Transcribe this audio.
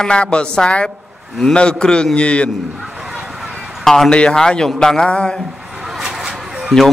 ណាបើសែបនៅគ្រឿងញៀនអស់នេះហើយ ខ្ញុំដឹងហើយ។ ញោម។